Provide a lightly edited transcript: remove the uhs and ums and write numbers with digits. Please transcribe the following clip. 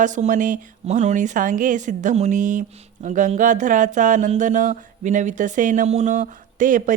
सुमने म्हणून सांगे सिद्धमुनी. गंगाधराचा नंदन विनवितसे नमुन ते.